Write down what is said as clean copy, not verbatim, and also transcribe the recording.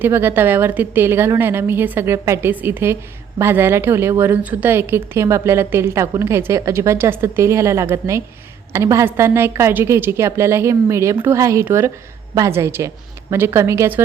इथे बघा, तव्यावरती तेल घालून आहे ना मी हे सगळे पॅटीस इथे भाजायला ठेवले. वरूनसुद्धा एक एक थेंब आपल्याला तेल टाकून घ्यायचं आहे, अजिबात जास्त तेल ह्याला लागत नाही. आणि भाजताना एक काळजी घ्यायची की आपल्याला हे मीडियम टू हाय हीटवर भाजायचे, म्हणजे कमी गॅसवर.